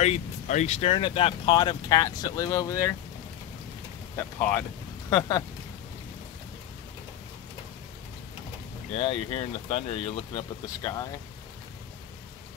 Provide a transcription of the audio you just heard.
Are you staring at that pod of cats that live over there? That pod. Yeah, you're hearing the thunder. You're looking up at the sky.